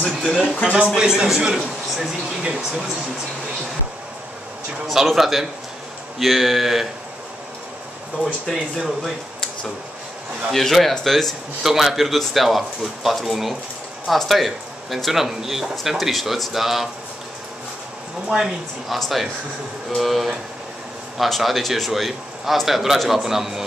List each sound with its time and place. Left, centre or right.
0.0 s speech: centre
0.9 s a man's voice: centre
4.8 s a man's voice: centre
8.2 s a man's voice: centre
10.5 s a man's voice: centre
18.3 s a man's voice: centre